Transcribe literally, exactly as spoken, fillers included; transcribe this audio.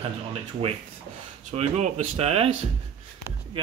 Dependent on its width. So we go up the stairs.